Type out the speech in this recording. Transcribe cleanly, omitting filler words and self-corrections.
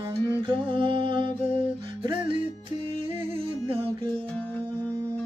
ගංගාව රැලිති නගා.